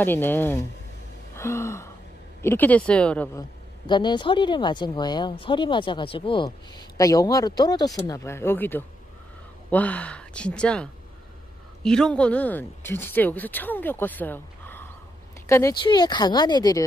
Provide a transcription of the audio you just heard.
마리는 이렇게 됐어요, 여러분. 그러니까는 서리를 맞은 거예요. 서리 맞아가지고, 그러니까 영하로 떨어졌었나 봐요. 여기도. 와, 진짜 이런 거는 진짜 여기서 처음 겪었어요. 그러니까는 추위에 강한 애들은.